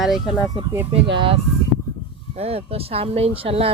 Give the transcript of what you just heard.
আর এখানে আছে পেঁপে গাছ। হ্যাঁ, তো সামনে ইনশাল্লাহ।